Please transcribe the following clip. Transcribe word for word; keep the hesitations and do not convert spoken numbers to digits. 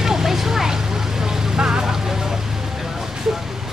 หนูไปช่วย บ้า